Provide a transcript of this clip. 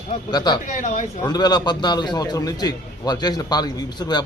గత 2014 సంవత్సరం నుంచి వాళ్ళు చేసిన ఇసుక.